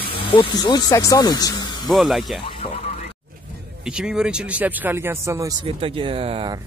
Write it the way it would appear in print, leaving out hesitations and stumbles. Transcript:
33 83. Bo'ldi, aka. Xo'p. 2001-yil ishlab chiqarilgan стальной цвет dagi.